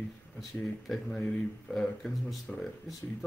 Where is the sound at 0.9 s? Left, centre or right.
Centre.